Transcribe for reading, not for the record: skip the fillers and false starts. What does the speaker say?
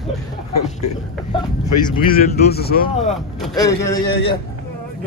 Failli se briser le dos ce soir. Eh les gars, les gars, les gars.